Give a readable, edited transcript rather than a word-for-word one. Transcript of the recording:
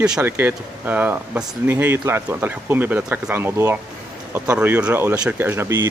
شركات، بس النهاية طلعت وقت الحكومة بدها تركز على الموضوع، اضطروا يرجعوا لشركة أجنبية.